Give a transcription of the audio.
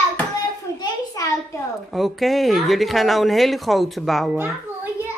Auto en voor deze auto. Oké, jullie gaan nou een hele grote bouwen. Wil je?